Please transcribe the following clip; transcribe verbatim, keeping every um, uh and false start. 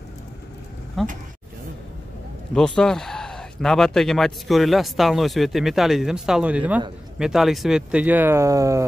Ha? Do'stlar, navbatdagi Matiz ko'ringlar, стальной цвет da, металлик dedim, стальной dedimi? Металлик цвет dagi.